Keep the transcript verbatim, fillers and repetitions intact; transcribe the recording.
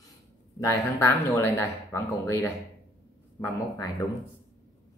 Đây tháng tám vô lên đây vẫn còn ghi đây ba mươi mốt ngày đúng.